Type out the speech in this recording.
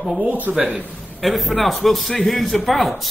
My water ready. Everything else, we'll see who's about.